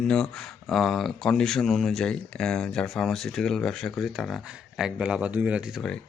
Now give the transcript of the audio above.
বিভিন্ন কন্ডিশন অনুযায়ী যারা ফার্মাসিউটিক্যাল ব্যবসা করে তারা একবেলা বা দুই বেলা দিতে পারে।